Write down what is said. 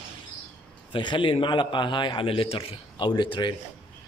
فيخلي المعلقة هاي على لتر أو لترين.